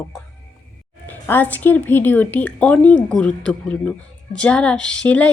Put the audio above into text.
আজকের ভিডিওটি অনেক গুরুত্বপূর্ণ। যারা সেলাই।